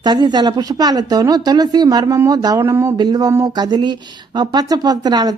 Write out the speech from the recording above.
తదితర పుష్పాలతోనూ తులసి, మర్మము, దవణము, బిల్వము, కదిలి పచ్చపత్రాల.